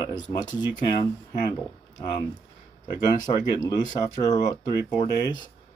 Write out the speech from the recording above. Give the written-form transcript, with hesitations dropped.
As much as you can handle. They're going to start getting loose after about 3 or 4 days.